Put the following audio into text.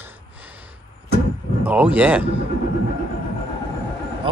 Oh, yeah.